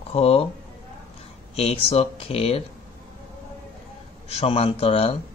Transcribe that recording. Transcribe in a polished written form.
অক্ষ এক্স অক্ষের সমান্তরাল।